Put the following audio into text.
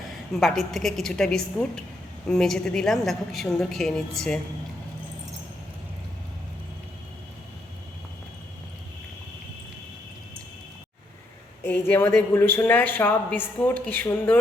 বাটির থেকে কিছুটা বিস্কুট মেঝেতে দিলাম, দেখো কি সুন্দর খেয়ে নিচ্ছে। এই যে আমাদের গুলুসোনা সব বিস্কুট কি সুন্দর।